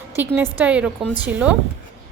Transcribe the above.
থিকনেসটা এরকম ছিল।